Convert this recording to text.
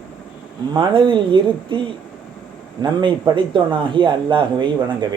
மனதில் இருத்தி நம்மை படைத்தவனாகிய அல்லாஹுவை வணங்க வேண்டும்.